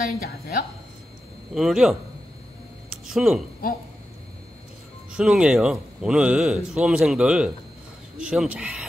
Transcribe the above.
날인지 아세요? 오늘이요? 수능. 어? 수능이에요. 오늘 수험생들 시험 잘.